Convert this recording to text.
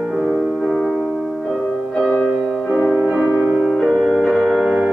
(no speech)